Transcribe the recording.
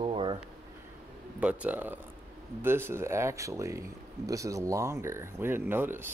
But this is longer. We didn't notice.